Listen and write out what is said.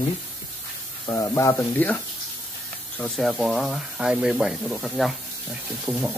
Và 3 tầng đĩa cho xe có 27 tốc độ khác nhau. Đây, trên khung họ.